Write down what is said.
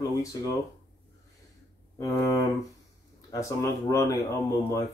Of weeks ago. As I'm not running ammo my